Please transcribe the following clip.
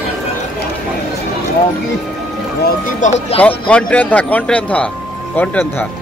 मौगी बहुत। कौन ट्रेन था? कौन ट्रेन था? कौन ट्रेन था?